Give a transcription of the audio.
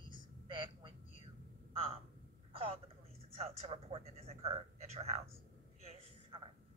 Back when you called the police to report that this occurred at your house? Yes. All right.